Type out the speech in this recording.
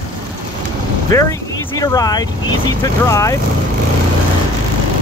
Very easy to ride, easy to drive.